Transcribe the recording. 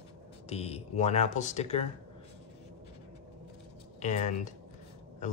The One Apple sticker, and a